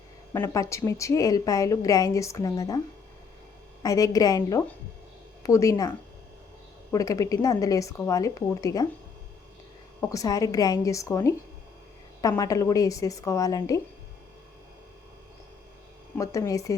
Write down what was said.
మన పచ్చిమిర్చి ఎల్లిపాయలు గ్రైండ్ చేసుకున్నాం కదా, అదే గ్రైండ్లో పుదీనా ఉడకబెట్టింది అందులో వేసుకోవాలి. పూర్తిగా ఒకసారి గ్రైండ్ చేసుకొని టమాటాలు కూడా వేసేసుకోవాలండి. మొత్తం.